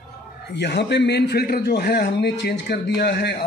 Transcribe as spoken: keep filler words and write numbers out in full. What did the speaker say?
यहाँ पे main filter जो है हमने चेंज कर दिया है।